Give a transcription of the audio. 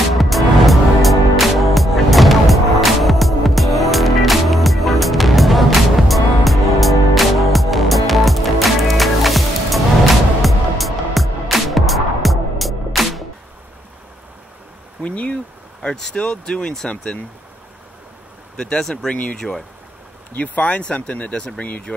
When you are still doing something that doesn't bring you joy, you find something that doesn't bring you joy.